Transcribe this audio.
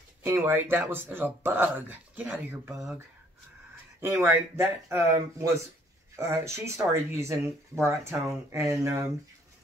Anyway, there's a bug. Get out of here, bug. Anyway, that was, she started using Brightone, and